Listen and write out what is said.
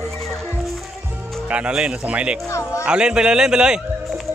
การเอาเล่นสมัยเด็ก เอาเล่นไปเลยเล่นไปเลย